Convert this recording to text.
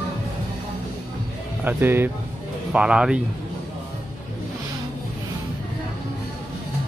啊，这法拉利。